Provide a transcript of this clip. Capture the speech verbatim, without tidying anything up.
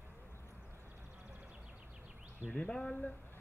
Chez les mâles.